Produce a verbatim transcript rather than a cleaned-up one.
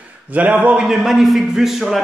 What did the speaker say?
Vous allez avoir une magnifique vue sur la